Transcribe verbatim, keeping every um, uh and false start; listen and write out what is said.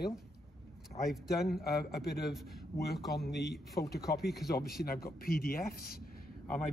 I've done a, a bit of work on the photocopy because obviously now I've got P D Fs, and I